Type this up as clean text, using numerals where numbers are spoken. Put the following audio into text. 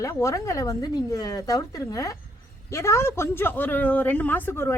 உரங்களை வந்து நீங்கள் தவிர்த்துருங்க. ஏதாவது கொஞ்சம் ஒரு 2 மாதத்துக்கு ஒரு